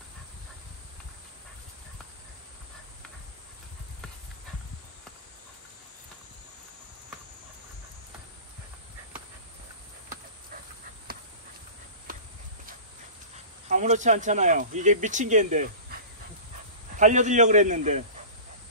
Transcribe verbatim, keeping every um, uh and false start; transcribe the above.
아무렇지 않잖아요. 이게 미친 개인데. 달려들려고 그랬는데.